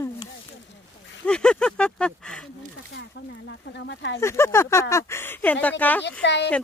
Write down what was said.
เพิ่นเห็นตะกร้าเขาน่ารักเพิ่นเอามาถ่ายวิดีโอหรือเปล่า เห็นตะกร้า ยิบใจ เห็น